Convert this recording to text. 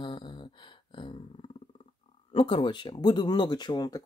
Ну, короче, буду много чего вам такого.